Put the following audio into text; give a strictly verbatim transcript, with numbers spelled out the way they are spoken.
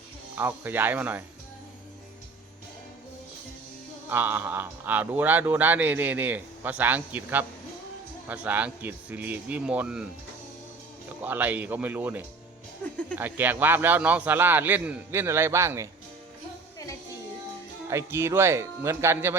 เอาขยายมาหน่อย อ่าอ่าอ่าอ่าดูนะดูนะนี่นี่นี่ภาษาอังกฤษครับ ภาษาอังกฤษสิริวิมล แล้วก็อะไรอีกก็ไม่รู้นี่ อ่าแกกวาบแล้วน้องซาร่าเล่นเล่นอะไรบ้างนี่ เป็นไอจีค่ะ ไอกีด้วยเหมือนกันใช่ไหม